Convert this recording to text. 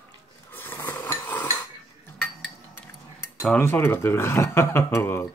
다른 소리가 들어가.